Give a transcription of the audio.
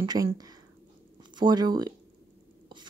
Entering